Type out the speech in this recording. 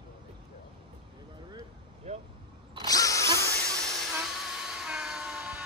Everybody ready? Yep.